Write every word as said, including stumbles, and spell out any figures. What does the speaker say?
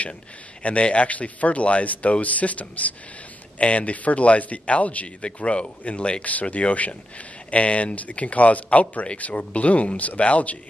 And they actually fertilize those systems. And they fertilize the algae that grow in lakes or the ocean. And it can cause outbreaks or blooms of algae.